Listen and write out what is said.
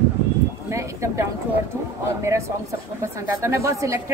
मैं एकदम down to earth हूँ और मेरा सॉन्ग सबको पसंद आता है। मैं बहुत सिलेक्टेड।